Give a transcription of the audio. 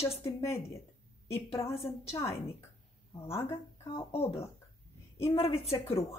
Medvjed i prazan čajnik, lagan kao oblak, i mrvice kruha.